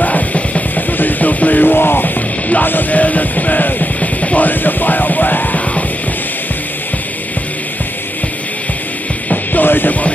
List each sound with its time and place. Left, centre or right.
0.0 s music: left
9.3 s music: left